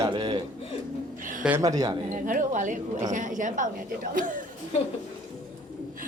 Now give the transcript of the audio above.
လဲဘယ်အမှတ်တရလဲ ငါတို့ဟိုလေအခုအရန်အရန်ပေါက်နေ TikTok။